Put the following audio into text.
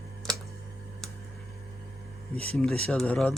80 градусів.